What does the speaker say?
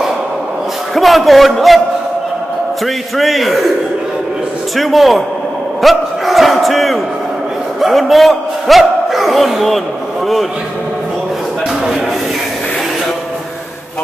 Come on, Gordon, up. 3, 3. Two more. Up. 2, 2. One more. Up. 1, 1. Good.